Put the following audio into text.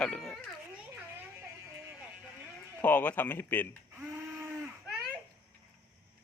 พ่อก็ทำให้เป็น